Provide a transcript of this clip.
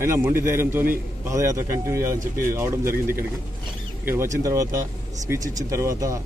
అయినా మొండి ధైర్యంతో పాదయాత్ర కంటిన్యూ చేయాలని చెప్పి రావడం జరిగింది. ఇక్కడికి వచ్చిన తర్వాత స్పీచ్ ఇచ్చిన తర్వాత.